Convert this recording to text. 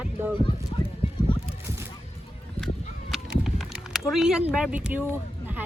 Hotdog. Korean barbecue na.